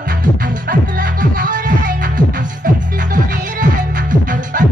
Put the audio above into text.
मोर पतला कमर है, मोर सेक्सी शरीर है, मोर।